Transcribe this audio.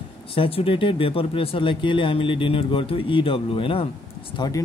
Saturated भेपर प्रेसरलाई केले हामीले denote गर्थ्यौँ? इडब्लु, होइन? 13।